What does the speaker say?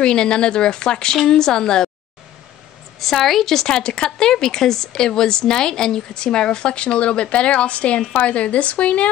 And none of the reflections on the... Sorry, just had to cut there because it was night and you could see my reflection a little bit better. I'll stand farther this way now.